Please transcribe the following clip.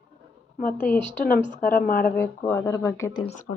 ಮತ್ತು ಎಷ್ಟು ನಮಸ್ಕಾರ ಮಾಡಬೇಕು ಅದರ ಬಗ್ಗೆ ತಿಳಿಸ್ಕೊಡ್ತೀನಿ.